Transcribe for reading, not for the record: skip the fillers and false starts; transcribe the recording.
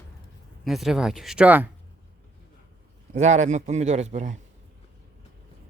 Не зривають. Що? Зараз ми помідори збираємо.